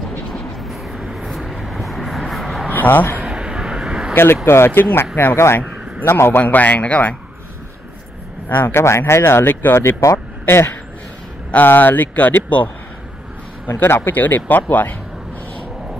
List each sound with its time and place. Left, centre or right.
0.9 s vehicle: centre
2.7 s a sound: left
3.3 s vehicle: centre
4.1 s a man's voice: left
6.4 s speech: left
8.5 s a man's voice: left
8.7 s speech: left
10.1 s a sound: left
11.5 s speech: left
13.7 s speech: left
14.1 s speech: left